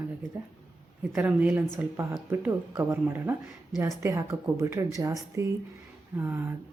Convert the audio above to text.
ಆಗಿದೆ. ಈ ಥರ ಮೇಲೊಂದು ಸ್ವಲ್ಪ ಹಾಕಿಬಿಟ್ಟು ಕವರ್ ಮಾಡೋಣ. ಜಾಸ್ತಿ ಹಾಕೋಕ್ಕೆ ಹೋಗ್ಬಿಟ್ರೆ ಜಾಸ್ತಿ.